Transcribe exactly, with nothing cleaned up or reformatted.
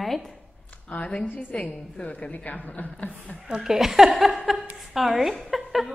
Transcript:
Right? Oh, I think she's saying to look at the camera. Okay. Sorry.